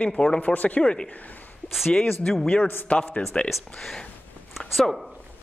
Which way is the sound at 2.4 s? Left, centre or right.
Centre.